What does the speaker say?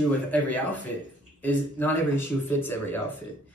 With every outfit is not every shoe fits every outfit.